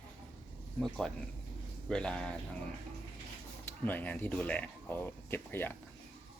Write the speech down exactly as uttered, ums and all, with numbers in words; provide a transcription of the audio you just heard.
เมื่อก่อน เวลาทาง หน่วยงานที่ดูแลเขาเก็บขยะ